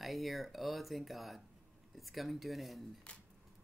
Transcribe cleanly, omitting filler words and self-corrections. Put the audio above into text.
I hear, oh, thank God, it's coming to an end.